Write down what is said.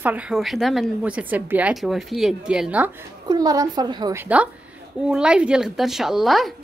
نفرحوا وحده من المتتبعات الوفيات ديالنا، كل مرة نفرحوا وحده. وال live ديال غدا ان شاء الله.